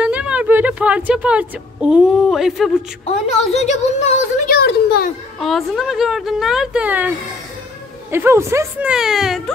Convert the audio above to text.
Ne var böyle parça parça? Oo Efe bu. Anne az önce bunun ağzını gördüm ben. Ağzını mı gördün? Nerede? Efe o ses ne? Dur.